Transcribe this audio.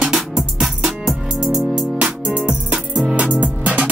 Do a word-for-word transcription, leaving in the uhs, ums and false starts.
(no speech)